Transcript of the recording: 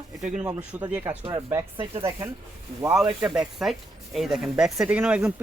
এটা কিন্তু আপনার সুতা দিয়ে কাজ করা। আর ব্যাক সাইডটা দেখেন, ওয়াও একটা ব্যাক সাইড। এই দেখেন ব্যাক সাইডে কিন্তু একদম।